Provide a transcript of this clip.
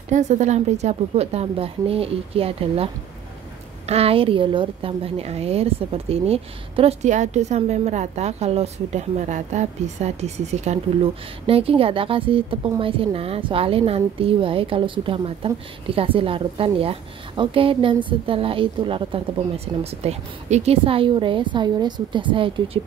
Dan setelah merica bubuk, tambah nih iki adalah air ya lur, tambah nih air seperti ini, terus diaduk sampai merata. Kalau sudah merata bisa disisihkan dulu. Nah, ini nggak tak kasih tepung maizena soalnya nanti wae kalau sudah matang dikasih larutan ya. Oke, dan setelah itu larutan tepung maizena maksudnya. Iki sayure sudah saya cuci.